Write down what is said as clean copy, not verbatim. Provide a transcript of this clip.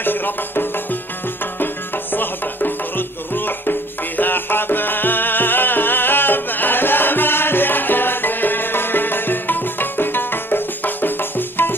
اشرب الصهبة ترد الروح فيها حباب. على مانع.